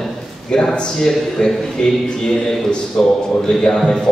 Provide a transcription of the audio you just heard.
Grazie perché tiene questo legame.